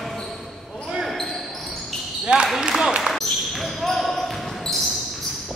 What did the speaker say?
Yeah, there you go.